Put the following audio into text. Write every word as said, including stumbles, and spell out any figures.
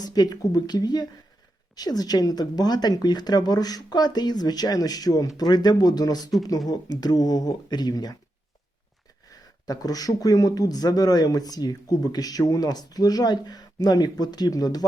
п'ять кубиків є. Ще, звичайно, так багатенько їх треба розшукати і, звичайно, що пройдемо до наступного другого рівня. Так, розшукуємо тут, забираємо ці кубики, що у нас тут лежать. Нам їх потрібно два.